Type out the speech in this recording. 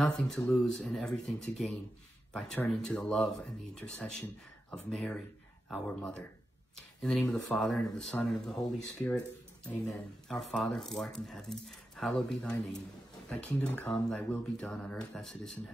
Nothing to lose and everything to gain by turning to the love and the intercession of Mary, our Mother. In the name of the Father, and of the Son, and of the Holy Spirit, amen. Our Father, who art in heaven, hallowed be thy name. Thy kingdom come, thy will be done on earth as it is in heaven.